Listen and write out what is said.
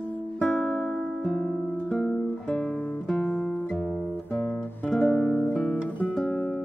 (no speech)